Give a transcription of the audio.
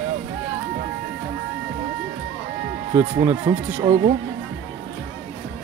Für 250 Euro.